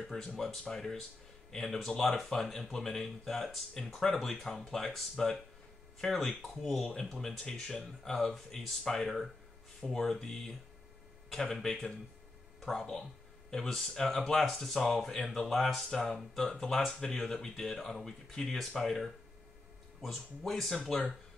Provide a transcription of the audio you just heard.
And web spiders, and it was a lot of fun implementing that incredibly complex but fairly cool implementation of a spider for the Kevin Bacon problem. It was a blast to solve, and the last video that we did on a Wikipedia spider was way simpler.